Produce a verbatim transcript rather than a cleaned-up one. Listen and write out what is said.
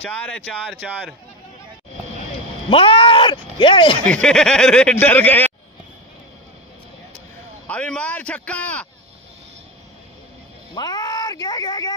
चार है, चार चार। मार ये। अरे डर गया। अभी मार छक्का। मार गया गया गया।